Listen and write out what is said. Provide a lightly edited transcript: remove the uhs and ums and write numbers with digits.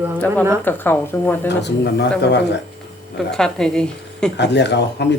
แต่ว่ามันก็เข้าซุงวดเด้อ เขาสูงกันเนาะแต่ว่าก็ ต้องคัดให้ดี คัดเรียกเอาเขามี